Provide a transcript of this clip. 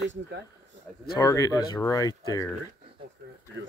Target is right there.